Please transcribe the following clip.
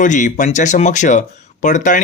रोजी पंचासमक्ष पडताळणी.